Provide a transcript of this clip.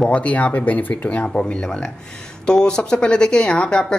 बहुत ही यहाँ पे बेनिफिट यहाँ पर मिलने वाला है। तो सबसे पहले देखिए यहाँ पे आपका